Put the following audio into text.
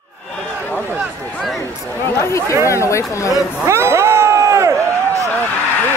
Why he keep running away from us?